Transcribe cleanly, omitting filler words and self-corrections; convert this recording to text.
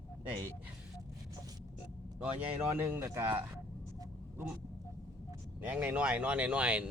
ได้ หน่อใหญ่หน่อหนึ่งแล้วก็ ลุ่ม แหนงน้อยๆหน่อน้อยๆ